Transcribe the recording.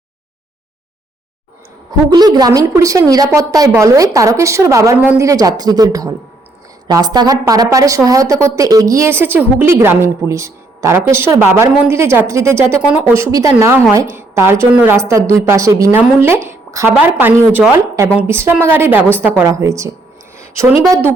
হুগলি গ্রামীণ পুলিশের নিরাপত্তায় বলয়ে তারকেশ্বর বাবার মন্দিরে যাত্রীদের ঢল। রাস্তাঘাট পারাপারে সহায়তা করতে এগিয়ে এসেছে হুগলি গ্রামীণ পুলিশ। তারকেশ্বর বাবার মন্দিরে যাত্রীদের যাতে কোনো অসুবিধা না হয়, তার জন্য রাস্তার দুই পাশে বিনামূল্যে খাবার, পানীয় জল এবং বিশ্রামাগারের ব্যবস্থা করা হয়েছে। শনিবার।